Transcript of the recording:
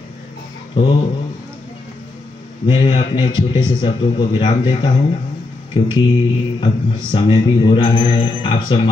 तो मैं अपने छोटे से शब्दों को विराम देता हूँ, क्योंकि अब समय भी हो रहा है। आप सब।